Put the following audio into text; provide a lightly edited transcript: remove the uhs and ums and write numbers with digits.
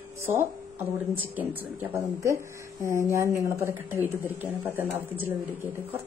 So അതുകൊണ്ട് check ചെയ്യാൻ ശ്രമിക്കുക. അപ്പോൾ നമുക്ക് ഞാൻ നിങ്ങളെപ്പോലെ കട്ട വെയിറ്റ് ധരിക്കാനും 10:45 വീഡിയോ ആയിട്ട് കുറച്ച്.